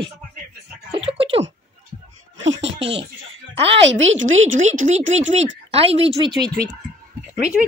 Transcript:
Кутю-кутю. Ай, вить, вить, вить, вить, вить, вить. Ай, вить, вить, вить, вить. Вить, вить.